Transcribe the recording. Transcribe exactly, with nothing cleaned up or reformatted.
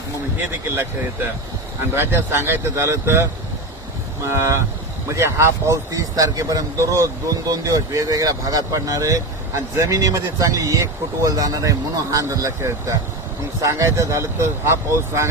म्हणून हे देखील लक्षात येतं. आणि राज्यात सांगायचं झालं तर अं, म्हणजे हा पाऊस तीस तारखेपर्यंत दररोज दोन दोन दिवस वेगवेगळ्या भागात पडणार आहे आणि जमिनीमध्ये चांगली एक फूट ओल जाणार आहे, म्हणून हा अंदाज लक्षात येतं. मग सांगायचं झालं तर हा पाऊस सांग.